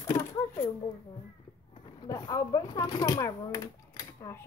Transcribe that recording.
I'll probably show you both of them. But I'll bring some from my room. I'll show.